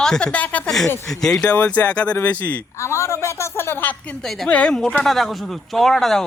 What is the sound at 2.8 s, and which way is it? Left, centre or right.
A woman's voice, left.